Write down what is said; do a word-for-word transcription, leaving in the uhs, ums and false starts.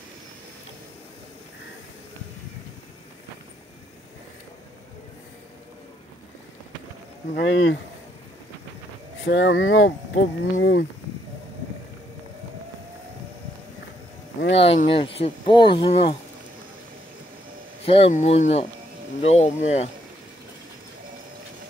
Да і все одно поб'ють. Рано чи поздно все буде добре.